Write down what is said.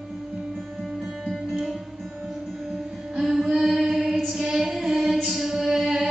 Our words get